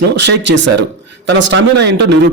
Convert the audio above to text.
షేక్ చేశారు. తన స్టామినా ఏంటో.